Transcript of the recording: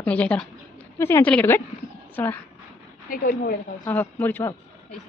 ନେଇଯାଏ ତାର ବେଶୀ ଗାଞ୍ଚଲି ଗେଟ୍ ଗେଟ୍ ଶଳା। ଓହୋ, ମୋରି ଛୁଆ। ଆଉ।